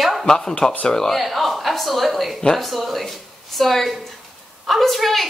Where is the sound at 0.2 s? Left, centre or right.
Centre.